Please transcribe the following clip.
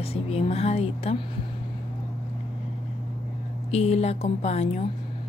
Así bien majadita. Y la acompaño.